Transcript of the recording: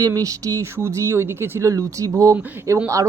মিষ্টি, সুজি, ওইদিকে ছিল লুচি ভোগ এবং আরও।